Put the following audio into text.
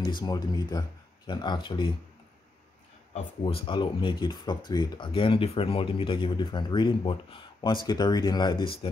This multimeter can actually, of course, allow make it fluctuate. Again, different multimeter give a different reading, but once you get a reading like this, then